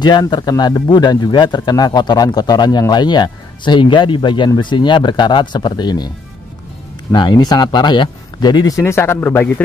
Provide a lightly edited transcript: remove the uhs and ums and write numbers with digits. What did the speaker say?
Hujan, terkena debu dan juga terkena kotoran-kotoran yang lainnya, sehingga di bagian besinya berkarat seperti ini. Nah, ini sangat parah ya. Jadi di sini saya akan berbagi trik.